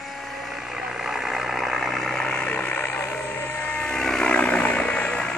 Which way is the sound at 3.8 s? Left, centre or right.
Centre.